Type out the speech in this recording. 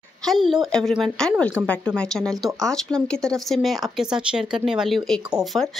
Hello everyone and welcome back to my channel. तो आज plum की तरफ से मैं आपके साथ शेयर करने वाली हूँ एक ऑफ़र।